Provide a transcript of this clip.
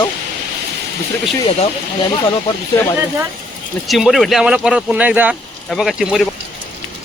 दुसरी पिशवी घेतो आणि आम्ही चालू परत दुसऱ्या बाजूला. आणि चिंबोरी भेटली आम्हाला परत पुन्हा एकदा. हे बघा चिंबोरी.